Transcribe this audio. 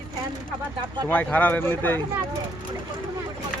সময় খারাপ এমনিতেই।